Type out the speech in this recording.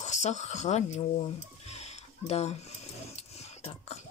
Сохраню. Да. Так.